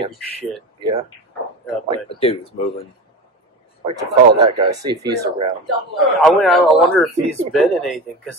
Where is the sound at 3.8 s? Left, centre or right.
Centre.